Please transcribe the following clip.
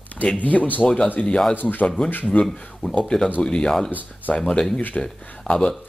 Den wir uns heute als Idealzustand wünschen würden, und ob der dann so ideal ist, sei mal dahingestellt. Aber